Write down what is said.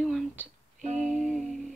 Want to be.